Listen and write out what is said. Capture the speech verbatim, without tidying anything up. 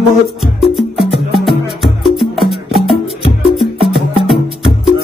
(no speech)